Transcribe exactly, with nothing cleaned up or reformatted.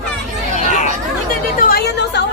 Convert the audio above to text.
Dito, dito, ayun o, sa.